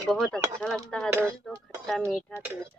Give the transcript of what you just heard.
बहुत अच्छा लगता है दोस्तों, खट्टा मीठा तीता।